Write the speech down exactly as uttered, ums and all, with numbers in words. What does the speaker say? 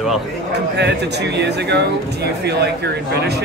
Well. Compared to two years ago, do you feel like you're in better shape?